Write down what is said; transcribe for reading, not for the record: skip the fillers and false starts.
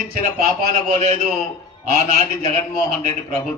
పాపాన పోలేదు ఆనాటి జగన్మోహన్ రెడ్డి ప్రభుత్వం.